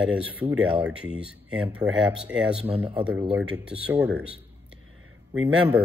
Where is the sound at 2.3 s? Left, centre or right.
Centre.